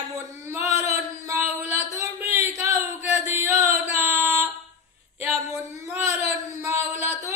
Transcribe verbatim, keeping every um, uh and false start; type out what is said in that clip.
এমন মরণ মাওলা তুমি কাউকে দিও না, এমন মরণ মাওলা।